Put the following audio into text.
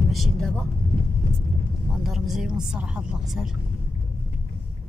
ماشيين دابا، منظر مزيون الصراحة، الله غزال.